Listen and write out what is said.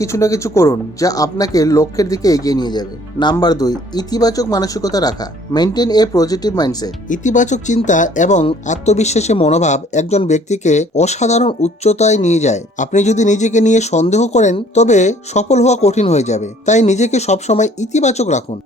কিছু না কিছু করুন যা আপনাকে লক্ষ্যের দিকে এগিয়ে নিয়ে যাবে। নাম্বার 2, ইতিবাচক মানসিকতা রাখা। Maintain a positive mindset. ইতিবাচক চিন্তা এবং আত্মবিশ্বাসী মনোভাব একজন ব্যক্তিকে অসাধারণ উচ্চতায় নিয়ে যায়। আপনি যদি নিজেকে নিয়ে সন্দেহ করেন, তবে সফল হওয়া কঠিন হয়ে যাবে। তাই নিজেকে সবসময় ইতিবাচক রাখুন।